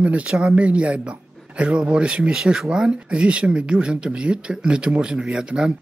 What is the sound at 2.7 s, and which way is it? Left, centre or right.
Speech, centre.